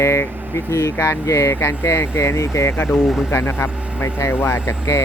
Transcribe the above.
วิธีการแย่การแก้แกนี่แกก็ดูเหมือนกันนะครับ ไม่ใช่ว่าจะแก้